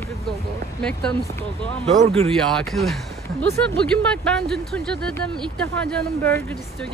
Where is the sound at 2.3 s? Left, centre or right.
Centre.